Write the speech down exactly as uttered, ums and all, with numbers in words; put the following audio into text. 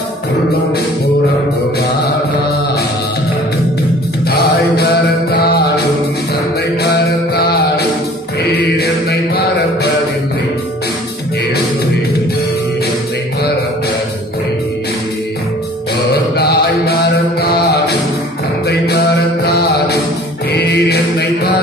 உள்ளம் உறங்குமானால். தாய் மறந்தாலும் தந்தை மறந்தாலும் நீர் என்னை மறப்பதில்லை. இயேசுவே, நீர் என்னை மறப்பதில்லை. ஓ, தாய் மறந்தாலும் தந்தை மறந்தாலும் நீர் என்னை.